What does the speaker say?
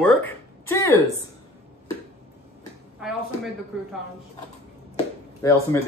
Work. Cheers! I also made the croutons. They also made